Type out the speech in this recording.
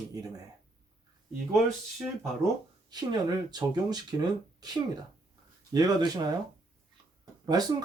이름에. 이것이 바로 희년을 적용시키는 키입니다. 이해가 되시나요? 말씀.